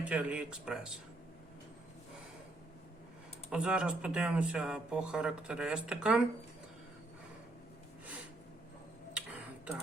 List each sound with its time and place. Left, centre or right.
0.0 s speech: centre
3.5 s speech: centre
9.1 s tick-tock: centre